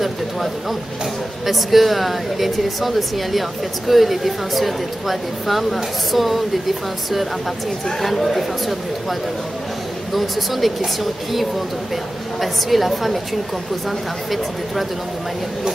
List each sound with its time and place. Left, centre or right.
0.0 s a sound: centre
1.4 s speech: centre
10.1 s speech: centre
12.4 s speech: centre